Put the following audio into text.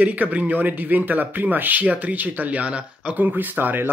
Federica Brignone diventa la prima sciatrice italiana a conquistare la